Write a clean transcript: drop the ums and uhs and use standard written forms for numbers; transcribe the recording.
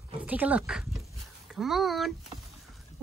Let's take a look. Come on.